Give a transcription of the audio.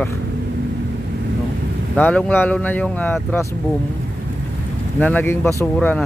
No? Lalong-lalo na yung trash boom na naging basura na.